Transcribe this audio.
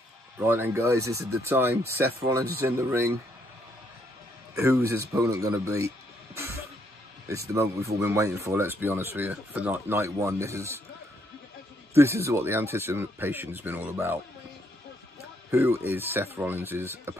Right then, guys, this is the time. Seth Rollins is in the ring. Who is his opponent going to be? This is the moment we've all been waiting for, let's be honest with you. For night one, this is what the anticipation has been all about. Who is Seth Rollins' opponent?